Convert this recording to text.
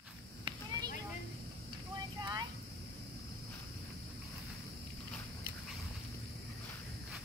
Kennedy, you want to try?